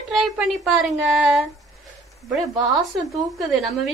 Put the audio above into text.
Try பண்ணி பாருங்க. அப்படியே வாசம் தூக்குது. நம்ம.